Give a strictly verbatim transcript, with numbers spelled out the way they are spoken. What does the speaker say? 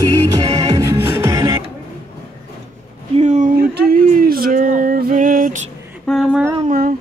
You deserve it.